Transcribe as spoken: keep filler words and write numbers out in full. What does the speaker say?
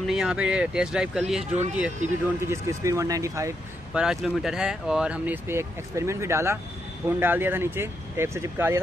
हमने यहाँ पे टेस्ट ड्राइव कर ली है इस ड्रोन की, F P V drone की, जिसकी स्पीड एक सौ पचानवे पर आवर किलोमीटर है। और हमने इस पर एक एक्सपेरिमेंट भी डाला, फ़ोन डाल दिया था नीचे, टेप से चिपका दिया था।